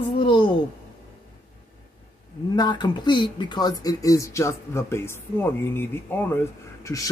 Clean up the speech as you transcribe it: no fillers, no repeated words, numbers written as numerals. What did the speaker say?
A little not complete because it is just the base form. You need the armors to show.